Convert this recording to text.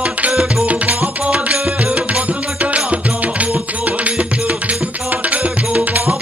काटे गो बाबा जे बचन करा जाहो सोनी, तेरो दुख काटे गो।